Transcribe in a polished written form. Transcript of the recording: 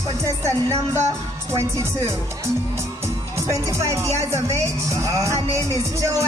Contestant number 22, 25 years of age. Her name is Joanne.